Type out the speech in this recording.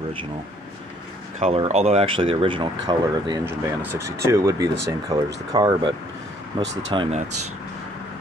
Original color, although actually the original color of the engine bay on the 62 would be the same color as the car, but most of the time that's